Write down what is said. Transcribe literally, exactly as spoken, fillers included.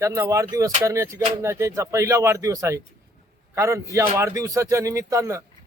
त्यांना वाढदिवस करण्याची गरज नाही, त्यांचा पहिला वाढदिवस आहे. कारण या वाढदिवसाच्या निमित्तानं.